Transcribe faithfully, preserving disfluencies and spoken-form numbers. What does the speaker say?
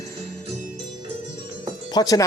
เพราะฉะนั้น